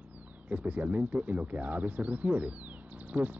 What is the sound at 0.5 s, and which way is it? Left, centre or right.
Speech, right.